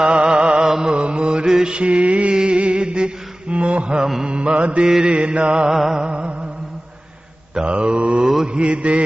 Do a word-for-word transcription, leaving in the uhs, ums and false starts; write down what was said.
নাম মুর্শিদ মুহাম্মাদের নাম, তাওহীদের।